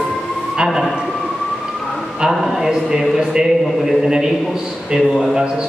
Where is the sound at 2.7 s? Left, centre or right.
Centre.